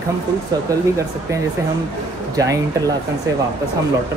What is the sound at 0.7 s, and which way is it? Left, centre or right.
Speech, centre.